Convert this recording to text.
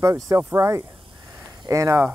Boat Self-Right. And